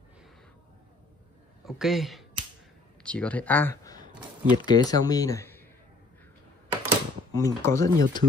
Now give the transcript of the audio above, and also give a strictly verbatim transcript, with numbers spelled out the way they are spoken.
Ok, chỉ có thể a à, nhiệt kế Xiaomi này. Mình có rất nhiều thứ.